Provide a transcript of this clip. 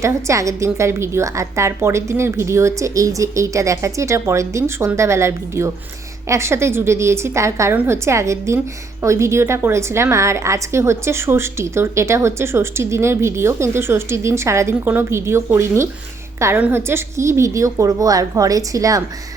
এটা হচ্ছে আগের দিনকার ভিডিও, আর তার পরের দিনের ভিডিও হচ্ছে এই যে এইটা দেখাচ্ছি, এটা পরের দিন সন্ধ্যাবেলার ভিডিও, একসাথে জুড়ে দিয়েছি। তার কারণ হচ্ছে আগের দিন ওই ভিডিওটা করেছিলাম, আর আজকে হচ্ছে ষষ্ঠী, তো এটা হচ্ছে ষষ্ঠীর দিনের ভিডিও। কিন্তু ষষ্ঠীর দিন সারাদিন কোনো ভিডিও করিনি, কারণ হচ্ছে কি ভিডিও করব, আর ঘরে ছিলাম।